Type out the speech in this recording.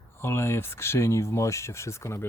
Oleje w skrzyni, w moście, wszystko na bieżąco.